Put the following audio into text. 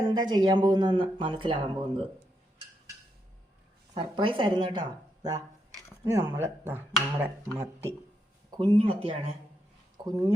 എന്താ ചെയ്യാൻ പോകുന്നതെന്ന് മനസ്സിലാകാൻ പോകുന്നത്. സർപ്രൈസ് ആയിരുന്നു കേട്ടോ. ഇതാ ഇനി നമ്മൾ നമ്മുടെ മത്തി, കുഞ്ഞു മത്തിയാണ്, കുഞ്ഞു.